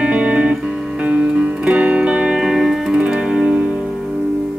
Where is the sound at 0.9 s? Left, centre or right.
Centre.